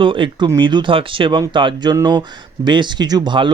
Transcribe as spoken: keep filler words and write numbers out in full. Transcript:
একটু মৃদু থাকছে এবং তার জন্য বেশ কিছু ভালো।